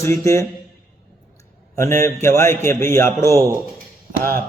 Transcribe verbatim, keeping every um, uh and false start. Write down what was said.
રીતે અને કહેવાય કે ભાઈ, આપણો આ.